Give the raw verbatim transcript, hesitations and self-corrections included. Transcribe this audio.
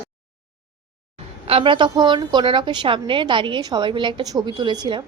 আমরা তখন কোনারকের সামনে দাঁড়িয়ে সবাই মিলে একটা ছবি তুলেছিলাম।